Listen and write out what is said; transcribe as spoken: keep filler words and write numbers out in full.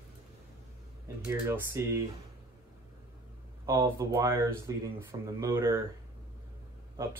And here you'll see all of the wires leading from the motor up